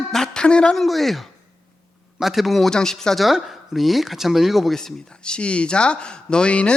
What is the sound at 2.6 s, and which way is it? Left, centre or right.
Speech, centre.